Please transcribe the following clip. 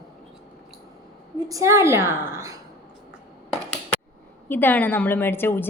ഉജാല. ഇതാണ് നമ്മൾ മേടിച്ച.